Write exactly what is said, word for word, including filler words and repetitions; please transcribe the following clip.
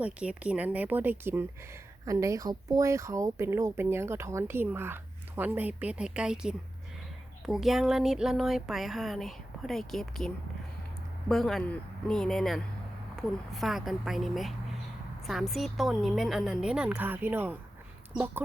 ก็เก็บกินอันใดบ่ได้กิน อันใดเขาป่วยเขาเป็นโรคเป็นหยังก็ถอนทิ่มค่ะ ถอนไปให้เป็ดให้ไก่กิน ปลูกอย่างละนิดละน้อยไปค่ะนี่พอได้เก็บกิน เบิ่งอันนี่แน่นั่นพุ่นฟากกันไปนี่ไหมสามสี่ต้นนี่แม่นอันนั้นเด้นั่นค่ะพี่น้องบรอกโค